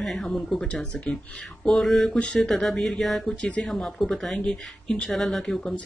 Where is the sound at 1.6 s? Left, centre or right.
Centre.